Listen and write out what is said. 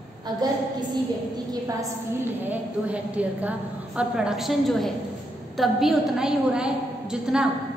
अगर किसी व्यक्ति के पास फील्ड है 2 हेक्टेयर का और प्रोडक्शन जो है तब भी उतना ही हो रहा है जितना।